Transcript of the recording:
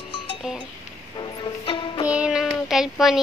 Ayan. Yan ang cellphone.